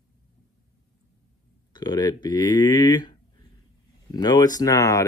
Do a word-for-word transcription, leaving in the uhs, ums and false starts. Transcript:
Could it be? No, it's not.